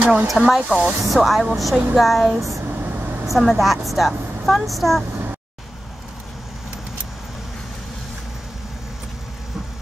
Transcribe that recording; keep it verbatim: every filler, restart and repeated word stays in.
Going to Michael's, so I will show you guys some of that stuff. Fun stuff.